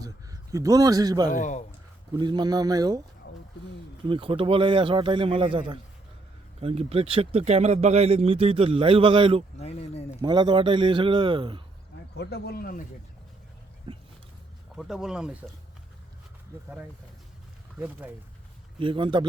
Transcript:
ही 2 वर्षाची बाग आहे. हो. कुणीच म्हणणार नाही हो. अहो, तुम्ही तुम्ही खोटं बोलायला असं वाटायला मलाच आता, कारण की प्रेक्षक तर कॅमेऱ्यात बघायले, मी तर इथं लाईव्ह बघायलो. नाही नाही नाही नाही मला तर वाटायला हे सगळं. नाही, खोटं बोलणार नाही शेठ, खोटं बोलणार नाही सर. जे खरं आहे खरं आहे. हे बघा हे. हे कोणता?